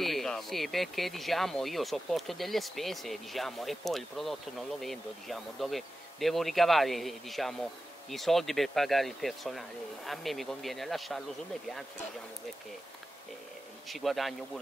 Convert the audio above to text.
Sì, perché diciamo io sopporto delle spese, diciamo, e poi il prodotto non lo vendo, diciamo, dove devo ricavare, diciamo, i soldi per pagare il personale. A me mi conviene lasciarlo sulle piante, diciamo, perché ci guadagno pure.